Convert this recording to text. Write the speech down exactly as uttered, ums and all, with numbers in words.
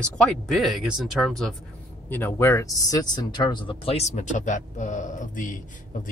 Is quite big, is in terms of, you know, where it sits in terms of the placement of that, uh, of the of the.